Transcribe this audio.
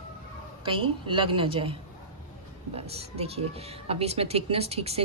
कहीं लग ना जाए। बस देखिए अभी इसमें थिकनेस ठीक से।